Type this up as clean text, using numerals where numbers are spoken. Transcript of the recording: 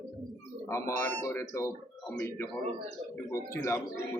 আমার ঘরে তো আমি যখন যুবক ছিলাম এই।